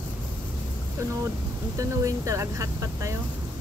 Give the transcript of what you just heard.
Ito no winter, ag-hot pot tayo.